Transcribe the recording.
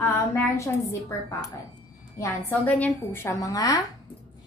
Meron siyang zipper pocket. Yan. So, ganyan po siya, mga